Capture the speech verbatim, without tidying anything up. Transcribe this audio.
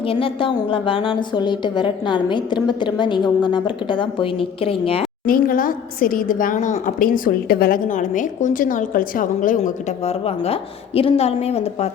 என்னத்தான் உங்களை வேணான்னு சொல்லிட்டு விரட்டினாலுமே திரும்ப திரும்ப நீங்கள் உங்கள் நபர்கிட்ட தான் போய் நிற்கிறீங்க. நீங்களாக சரி இது வேணாம் அப்படின்னு சொல்லிட்டு விலகுனாலுமே கொஞ்ச நாள் கழித்து அவங்களே உங்ககிட்ட வருவாங்க. இருந்தாலுமே வந்து பார்த்தா.